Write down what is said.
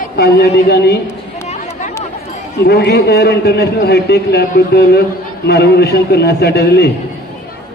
आज या ठिकाणी गुरुजी air international hi tech लॅबबद्दल मार्गदर्शन करण्यासाठी आलेले.